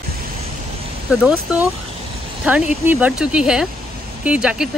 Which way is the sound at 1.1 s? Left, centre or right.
Centre.